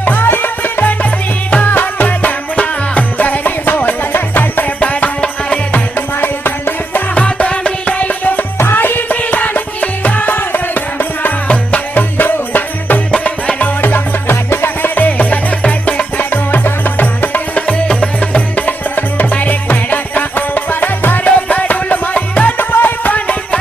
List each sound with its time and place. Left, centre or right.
0.0 s music: left
6.2 s music: left
7.2 s music: left
8.5 s music: left
13.1 s music: left
13.7 s music: left
15.0 s music: left